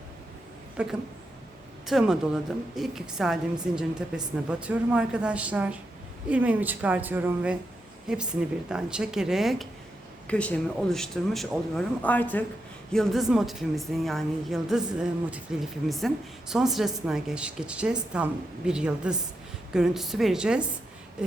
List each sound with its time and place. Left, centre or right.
0.8 s a woman's voice: centre